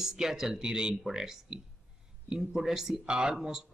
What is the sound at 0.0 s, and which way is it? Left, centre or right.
Speech, centre.